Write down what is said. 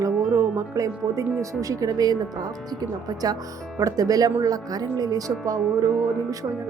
ഓരോ മക്കളെയും പൊതിഞ്ഞ് സൂക്ഷിക്കണമേ എന്ന് പ്രാർത്ഥിക്കുന്നു അപ്പച്ച. അവിടുത്തെ ബലമുള്ള കരങ്ങളിൽ യേശപ്പ ഓരോ നിമിഷവും ഞങ്ങൾ.